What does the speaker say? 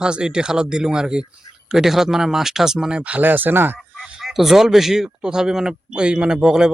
First এইটি খালত দিলুম আর কি। তো এইটি খালত মানে মাছ টাছ মানে ভালে আছে না, তো জল বেশি, তথাপি মানে এই মানে বগলে।